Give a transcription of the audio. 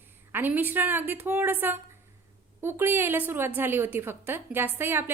आणि मिश्रण अगदी थोडंसं उकळी यायला सुरुवात झाली होती फक्त, जास्तही आपल्या.